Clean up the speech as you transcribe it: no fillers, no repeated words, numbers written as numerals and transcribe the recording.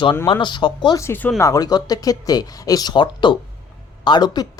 জন্মানো সকল শিশুর নাগরিকত্বের ক্ষেত্রে এই শর্ত আরোপিত।